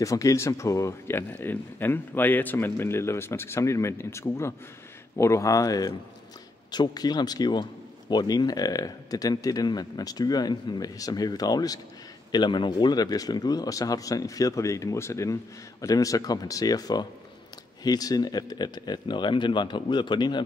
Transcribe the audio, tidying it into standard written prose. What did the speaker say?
Det fungerer ligesom på, ja, en anden variator, men eller hvis man skal sammenligne det med en scooter, hvor du har to kilremskiver, hvor den ene er, det er den, man styrer enten med, som her hydraulisk, eller med nogle ruller, der bliver slynget ud, og så har du sådan en fjerpåvirkning i det modsatte ende, og den vil så kompensere for hele tiden, at når remmen den vandrer ud af på den ene.